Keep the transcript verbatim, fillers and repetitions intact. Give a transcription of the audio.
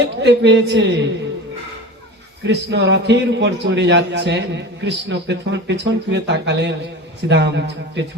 দেখতে পেয়েছে কৃষ্ণ রথের উপর চড়ে যাচ্ছেন। কৃষ্ণ পেছন পেছন ফিরে তাকালেন, শ্রীদাম ছুটতে।